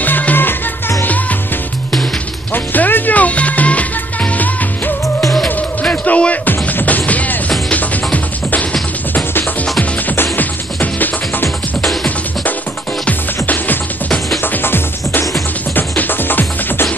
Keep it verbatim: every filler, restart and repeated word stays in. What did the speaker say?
I'm telling you. Let's do it.